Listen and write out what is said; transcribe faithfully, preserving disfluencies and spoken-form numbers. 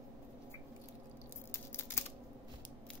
(no speech)